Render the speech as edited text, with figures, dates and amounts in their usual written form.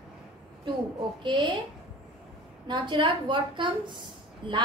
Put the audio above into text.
2. Okay. Now Chirag, what comes?